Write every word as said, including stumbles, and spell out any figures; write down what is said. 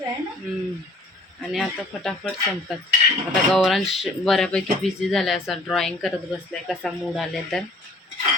हम्म. आणि आता फटाफट संपतात. आता गौरांश बऱ्यापैकी बिझी झालाय, असा ड्रॉइंग करत बसलाय. कसा मूड आले तर.